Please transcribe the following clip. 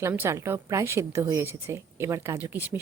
দেখলাম চালটাও প্রায় সেদ্ধ হয়ে এসেছে। এবার কাজু কিশমিশ।